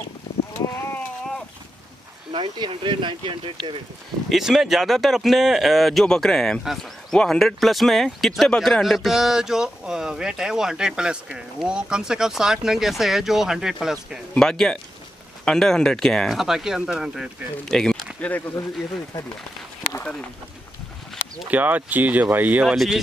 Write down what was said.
90 100 90 100 के वेट है। इसमें ज़्यादातर अपने जो बकरे हैं हाँ सर, वो 100 प्लस में है। कितने बकरे 100 प्लस? जो वेट है वो 100 प्लस के है। वो कम से कम 60 नंग ऐसे है जो 100 प्लस के हैं, बाकी अंडर 100 के हैं। हाँ, बाकी अंदर 100 के हैं। एक ये देखो सर, ये तो दिखा दिया, दिखा दिया। क्या चीज़ है भाई ये वाली चीज़।